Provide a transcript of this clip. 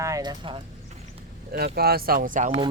นะคะ แล้วก็ส่องจากมุม